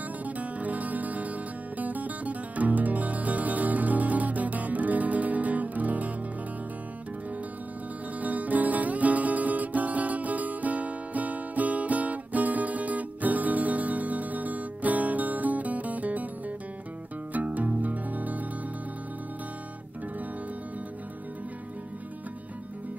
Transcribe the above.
(no speech)